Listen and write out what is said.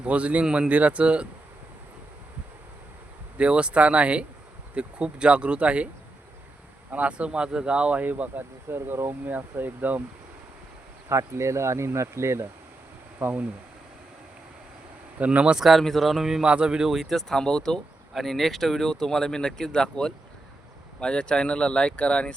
भोजलिंग मंदिराचं देवस्थान आहे, ते खूप जागृत आहे. आणि असं माझं गाव आहे बघा, निसर्गरम्य असं एकदम थाटलेलं आणि नटलेलं पाहून घ्या. तर नमस्कार मित्रांनो, मी माझा व्हिडिओ इथेच थांबवतो आणि नेक्स्ट व्हिडिओ तुम्हाला मी नक्कीच दाखवल. माझ्या चॅनलला लाईक करा आणि.